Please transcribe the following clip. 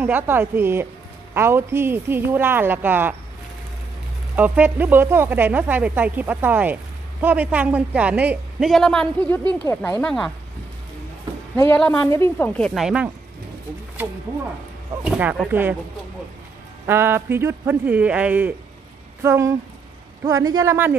เดี๋ยวอาต้อยสิเอาที่อยู่ร้านแล้วก็เฟซหรือเบอร์โทรก็ได้เนาะ ใส่ไว้ใต้คลิปอาต้อย โทรไปสั่งเพิ่นจ้ะ ในเยอรมันพี่ยุทธวิ่งเขตไหนมั่งอะ ในเยอรมันเนี่ยวิ่งส่งเขตไหนมั่ง ผมส่งทั่ว จ้ะ โอเค ผมส่งหมด พี่ยุทธเพิ่นสิไอ้ส่งทั่วในเยอรมันนี่